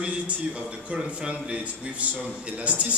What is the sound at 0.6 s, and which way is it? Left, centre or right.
A man's voice, right.